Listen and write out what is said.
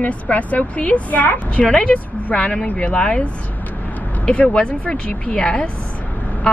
An espresso, please? Yes. Do you know what I just randomly realized? If it wasn't for GPS,